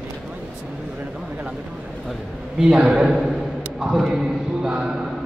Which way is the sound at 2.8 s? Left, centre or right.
Centre.